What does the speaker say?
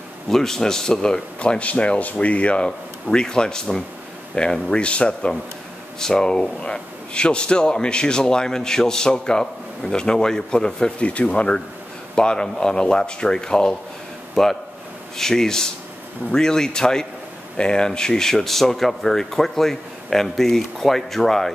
Looseness to the clench nails, we reclench them and reset them. So she'll still, I mean, she's a Lyman, she'll soak up. I mean, there's no way you put a 5200 bottom on a lapstrake hull, but she's really tight and she should soak up very quickly and be quite dry.